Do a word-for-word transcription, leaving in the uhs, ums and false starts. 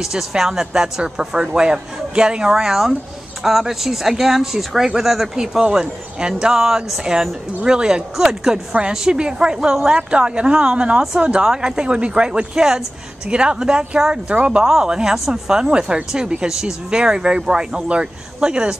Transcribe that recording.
Just found that that's her preferred way of getting around. Uh, but she's, again, she's great with other people and, and dogs, and really a good, good friend. She'd be a great little lap dog at home, and also a dog I think would be great with kids to get out in the backyard and throw a ball and have some fun with her too, because she's very, very bright and alert. Look at this.